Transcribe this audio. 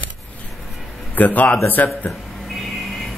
كقاعدة ثابتة.